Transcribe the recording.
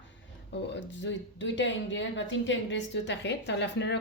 দুইটা ইনগ্রিডিয়েন্টস বা তিনটা ইনগ্রিডিয়েন্টস যদি থাকে, তাহলে আপনারা।